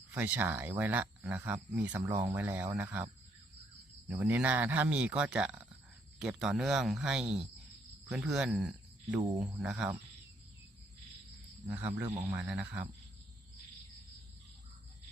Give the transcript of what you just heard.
ไฟฉายไว้ละนะครับ มีสำรองไว้แล้วนะครับ เดี๋ยววันนี้หน้าถ้ามีก็จะ เก็บต่อเนื่องให้ เพื่อนๆดูนะครับ เริ่มออกมาแล้วนะครับ